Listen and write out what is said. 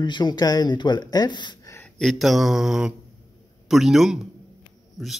Solution Kn étoile F est un polynôme, juste.